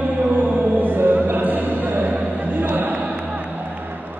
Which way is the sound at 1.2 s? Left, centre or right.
Right.